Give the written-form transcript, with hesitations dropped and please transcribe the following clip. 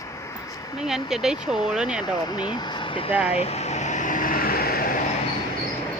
ไม่งั้นจะได้โชว์แล้วเนี่ยดอกนี้เสียดาย